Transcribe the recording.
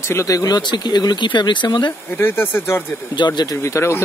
ছিল। তো এগুলো হচ্ছে কি, এগুলো কি ফ্যাব্রিক্সের মধ্যে? এটা হইতাছে জর্জেটের। জর্জেটের ভিতরে। ওকে।